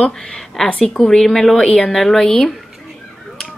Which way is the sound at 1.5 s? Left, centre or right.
Left.